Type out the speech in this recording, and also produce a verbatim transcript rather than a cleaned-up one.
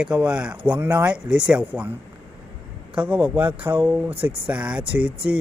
ก็ว่าหวงน้อยหรือเสี่ยวหวง เขาก็บอกว่าเขาศึกษาฉือจี้